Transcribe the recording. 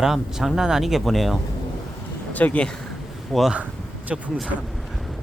바람 장난 아니게 부네요. 저기 와, 저 풍선.